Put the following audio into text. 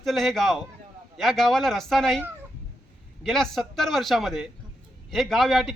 हे गाव, या गावाला रस्ता नाही. गेल्या 70 वर्षामध्ये हे गाव या ठिकाणी.